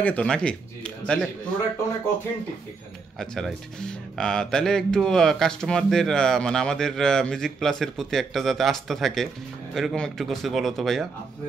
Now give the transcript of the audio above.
লাগে তো নাকি? তাহলে প্রোডাক্ট অনেক অথেন্টিক এখানে। আচ্ছা, রাইট। তাহলে একটু কাস্টমারদের মানে আমাদের মিউজিক প্লাসের প্রতি একটা যাতে আস্থা থাকে এরকম একটু কিছু বলো তো ভাইয়া। আপনি।